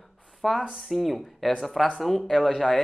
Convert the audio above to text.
Facinho. Essa fração ela já é